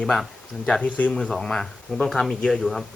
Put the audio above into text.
บ้าง หลังจากที่ซื้อมือสองมาคงต้องทำอีกเยอะอยู่ครับ